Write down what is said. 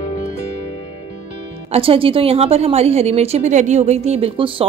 अच्छा जी, तो यहाँ पर हमारी हरी मिर्चें भी रेडी हो गई थी, बिल्कुल।